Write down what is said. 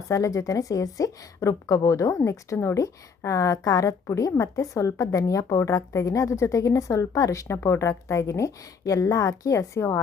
ಮಸಾಲೆ ಜೊತೆನೇ ಸೇರಿಸಿ ರುಬ್ಕೋಬೋದು. ನೆಕ್ಸ್ಟ್ ನೋಡಿ, ಖಾರದ ಪುಡಿ ಮತ್ತು ಸ್ವಲ್ಪ ಧನಿಯಾ ಪೌಡ್ರ್ ಹಾಕ್ತಾಯಿದ್ದೀನಿ. ಅದ್ರ ಜೊತೆಗೇ ಸ್ವಲ್ಪ ಅರಿಶಿನ ಪೌಡ್ರ್ ಹಾಕ್ತಾಯಿದ್ದೀನಿ. ಎಲ್ಲ ಹಾಕಿ ಹಸಿ.